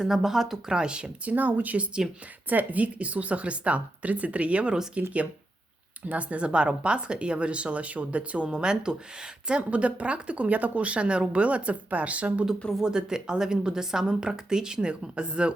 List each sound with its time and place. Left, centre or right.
0.0 s speech: centre
0.7 s a woman's voice: right
1.3 s a woman's voice: right
8.4 s a woman's voice: centre
9.6 s speech: right
12.8 s a woman's voice: centre